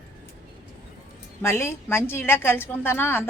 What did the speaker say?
మళ్ళీ మంచి ఇలా కలుసుకుంటాను.